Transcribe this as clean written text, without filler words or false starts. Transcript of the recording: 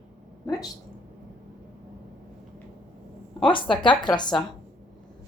Бачите? Ось така краса.